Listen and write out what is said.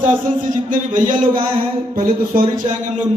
शासन से जितने भी भैया लोग आए हैं, पहले तो सॉरी चाहेंगे हम लोग।